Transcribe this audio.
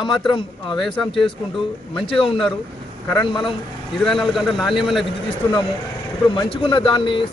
మాత్రం వ్యవసాయం చేసుకుంటూ మంచిగా ఉన్నారు. కరెంట్ మనం 24 గంటలు నాణ్యమైన విద్యుత్ ఇస్తున్నాము. ఇప్పుడు మంచిగున్న దాన్ని.